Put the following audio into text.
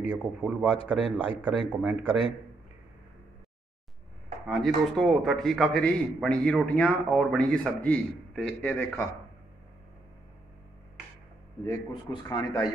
Video को full watch करें, like करें, कमेंट करें। हाँ जी दोस्तों, तो ठीक आ फिरी बनी गई रोटियां और बनी गई सब्जी। ते एह् देखा, जे कुछ कुछ खानी तां।